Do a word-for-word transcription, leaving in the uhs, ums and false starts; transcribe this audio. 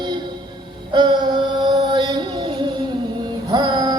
เอ่ย พา